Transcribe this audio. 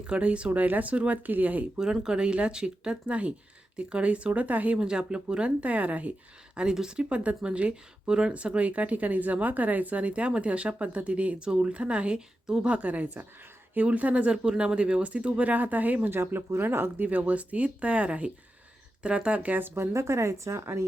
कढई सोडायला सुरुवात केली आहे. पुरण कढईला चिकटत नाही, ते कढई सोडत आहे म्हणजे आपलं पुरण तयार आहे. आणि दुसरी पद्धत म्हणजे पुरण सगळं एका ठिकाणी जमा करायचं आणि त्यामध्ये अशा पद्धतीने जो उलथाना आहे तो उभा करायचा. हे उलथाना जर पुरणामध्ये व्यवस्थित उभं राहत आहे म्हणजे आपलं पुरण अगदी व्यवस्थित तयार आहे. तर आता गॅस बंद करायचा आणि